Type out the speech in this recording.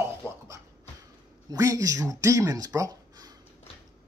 Akbar. Where is your demons, bro?